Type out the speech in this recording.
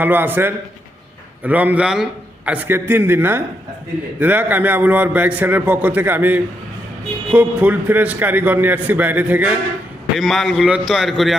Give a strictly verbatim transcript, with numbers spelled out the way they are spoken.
ভালো আছেন। রমজান আজকে তিন দিন না? দেখ, আমি আবুল মার বাইক সেন্টারের পক্ষ থেকে আমি খুব ফুল ফ্রেশ কারিগর নিয়ে আসছি বাইরে থেকে, এই মালগুলো তৈরি করি।